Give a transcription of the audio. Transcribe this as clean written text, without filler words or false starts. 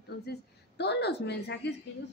Entonces, todos los mensajes que ellos